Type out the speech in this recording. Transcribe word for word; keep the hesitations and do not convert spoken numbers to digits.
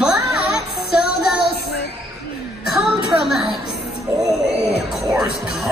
But so those compromise. Oh, of course.